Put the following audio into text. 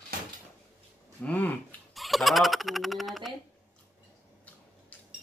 Sarap. Ano na natin?